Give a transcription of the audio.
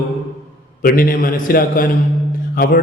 പെണ്ണിനെ മനസ്സിലാക്കാനും അവളുടെ.